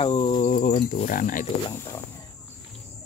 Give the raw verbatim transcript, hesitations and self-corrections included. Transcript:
Tahun Turana itu ulang tahun.